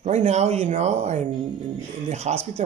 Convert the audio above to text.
Right now, in the hospital.